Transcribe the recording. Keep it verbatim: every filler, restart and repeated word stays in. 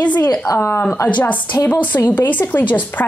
Easy um, adjust table, so you basically just press